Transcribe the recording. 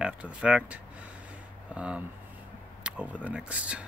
After the fact, over the next